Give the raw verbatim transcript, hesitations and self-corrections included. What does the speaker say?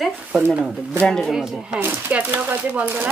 বন্দনার মধ্যে, ব্র্যান্ডের মধ্যে। হ্যাঁ, ক্যাটালগ আছে বন্দনা।